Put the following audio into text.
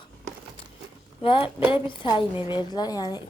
Və belə bir səhər yeməyi verdilər. Yəni.